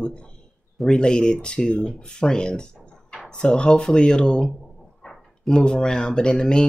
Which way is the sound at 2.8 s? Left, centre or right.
Centre.